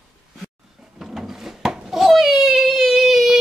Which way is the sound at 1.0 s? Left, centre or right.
Centre.